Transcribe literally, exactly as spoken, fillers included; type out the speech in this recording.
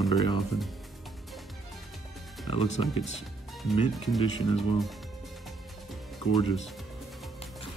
Very often. That looks like it's mint condition as well. Gorgeous.